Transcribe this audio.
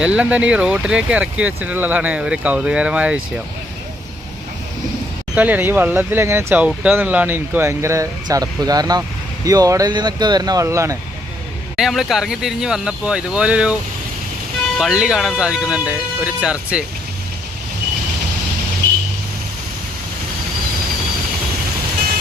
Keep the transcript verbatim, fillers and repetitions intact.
എല്ലാം തന്നെ ഈ റോട്ടിലേക്ക് ഇറക്കി വെച്ചിട്ടുള്ളതാണ് ഒരു കൗതുകകരമായ വിഷയം. കളിയാണ് ഈ വള്ളത്തിൽ എങ്ങനെ ചവിട്ടുക എന്നുള്ളതാണ് എനിക്ക് ഭയങ്കര ചടപ്പ്. കാരണം ഈ ഓടയിൽ നിന്നൊക്കെ വരുന്ന വെള്ളമാണ്. നമ്മൾ കറങ്ങി തിരിഞ്ഞ് വന്നപ്പോൾ ഇതുപോലൊരു പള്ളി കാണാൻ സാധിക്കുന്നുണ്ട്, ഒരു ചർച്ച്.